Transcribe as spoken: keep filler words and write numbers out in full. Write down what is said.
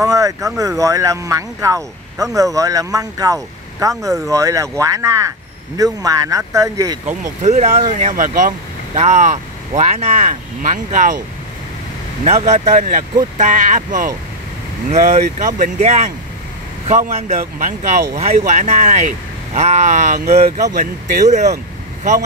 Con ơi, có người gọi là mãng cầu, có người gọi là măng cầu, có người gọi là quả na, nhưng mà nó tên gì cũng một thứ đó thôi nha bà con. Đó, quả na, mãng cầu, nó có tên là Kutta Apple. Người có bệnh gan không ăn được mãng cầu hay quả na này. À, người có bệnh tiểu đường không.